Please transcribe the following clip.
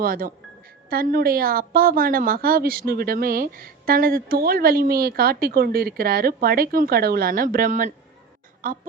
வாதம். தன்னுடைய அப்பாவான மகாவிஷ்ணுவிடமே தனது தோள் வலிமையை காட்டி கொண்டிருக்கிறாரு படைக்கும் கடவுளான பிரம்மன். அப்போ.